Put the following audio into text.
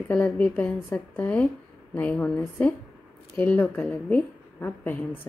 Colour भी पहन सकता है, नहीं होने से येलो कलर भी आप पहन सकते।